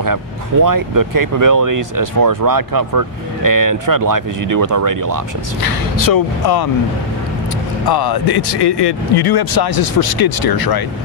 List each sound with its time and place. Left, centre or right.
0.7 s speech: right
5.6 s speech: left
7.8 s speech: left